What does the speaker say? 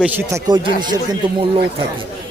বেশি থাকে ওই জিনিসের কিন্তু মূল্যও থাকে।